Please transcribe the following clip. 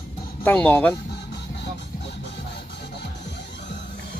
ตั้งหมอกัน ต้องวนๆไปให้เขามา